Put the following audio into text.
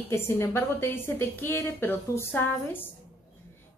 Que sin embargo te dice te quiere, pero tú sabes.